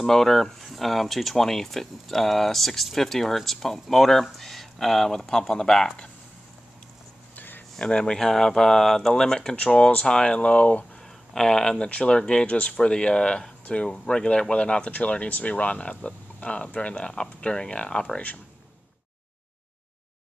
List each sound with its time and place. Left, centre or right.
0.0 s speech: centre
7.3 s a sound: left
7.8 s speech: left
11.3 s speech: centre
11.9 s speech: left
12.4 s speech: left
14.9 s speech: left
18.1 s speech: left